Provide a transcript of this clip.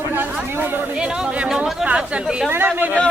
నేను.